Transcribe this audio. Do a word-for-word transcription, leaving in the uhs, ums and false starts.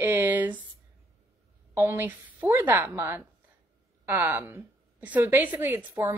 Is only for that month. Um, so basically it's four